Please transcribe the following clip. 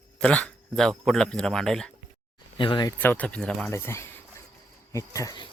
चला जाऊ पुढला पिंजरा मांडायला. हे बघा, एक चौथा पिंजरा मांडायचा आहे इथं.